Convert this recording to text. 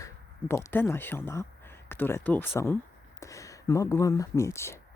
Bo te nasiona, które tu są, mogłam mieć.